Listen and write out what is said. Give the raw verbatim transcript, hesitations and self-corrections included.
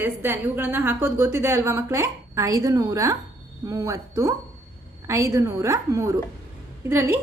Less than ಇವುಗಳನ್ನ ಹಾಕೋದು ಗೊತ್ತಿದೆ ಅಲ್ವಾ ಮಕ್ಕಳೇ? ಐದು ನೂರ ಮೂವತ್ತು, ಐದು ನೂರ ಮೂರು. ಇದರಲ್ಲಿ.